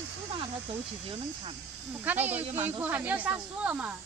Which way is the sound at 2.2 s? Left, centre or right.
Centre.